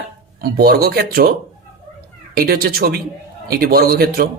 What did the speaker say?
বর্গক্ষেত্র, এটা হচ্ছে ছবি, একটি বর্গক্ষেত্র।